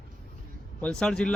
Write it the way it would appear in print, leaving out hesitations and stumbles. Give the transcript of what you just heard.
વલસાડ જિલ્લા.